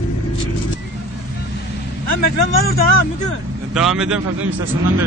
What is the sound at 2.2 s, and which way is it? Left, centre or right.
Speech, left.